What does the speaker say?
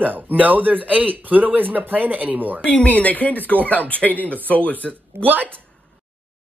No, there's 8. Pluto isn't a planet anymore. What do you mean? They can't just go around changing the solar system. What?